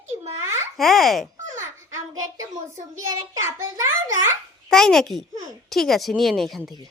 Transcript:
কি মা? হ্যাঁ। ও মা, আমাকে একটা মৌসুম্বি আর একটা আপেল দাও না। তাই নাকি? ঠিক আছে, নিয়ে নে এখান থেকে।